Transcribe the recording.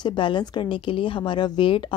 इसे बैलेंस करने के लिए हमारा वेट।